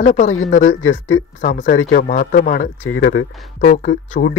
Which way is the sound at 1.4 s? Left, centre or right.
Left.